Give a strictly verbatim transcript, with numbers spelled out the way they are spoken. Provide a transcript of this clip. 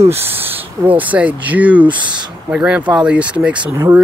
We'll say juice. My grandfather used to make some